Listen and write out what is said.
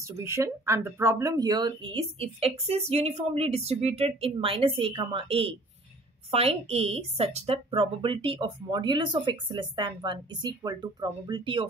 Distribution, and the problem here is if x is uniformly distributed in minus a comma a, find a such that probability of modulus of x less than 1 is equal to probability of